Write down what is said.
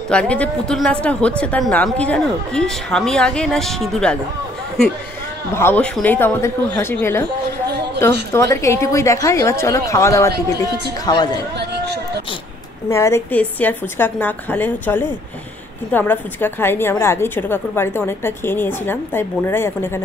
তো আজকে যে পুতুল নাচটা হচ্ছে তার নাম কি জানো? কি স্বামী আগে না সিঁদুর আগে? ভাবো, শুনেই তো আমাদের খুব হাসি পেল। তো তোমাদেরকে এইটুকুই দেখাই, এবার চলো খাওয়া দাওয়ার দিকে, দেখি কি খাওয়া যায়। মেলা দেখতে এসছি আর ফুচকা না খালে চলে, কিন্তু আমরা ফুচকা খাইনি, আমরা আগেই ছোটো কাকুর বাড়িতে অনেকটা খেয়ে নিয়েছিলাম, তাই বোনেরাই এখন এখানে।